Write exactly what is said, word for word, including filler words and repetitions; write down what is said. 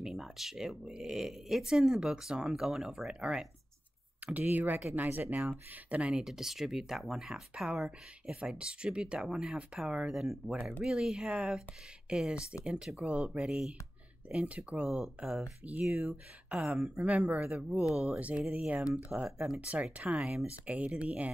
Me much. It, it's in the book, so I'm going over it. All right. Do you recognize it now? Then I need to distribute that one half power. If I distribute that one half power, then what I really have is the integral ready, the integral of u. Um, remember, the rule is a to the m plus, I mean, sorry, times a to the n.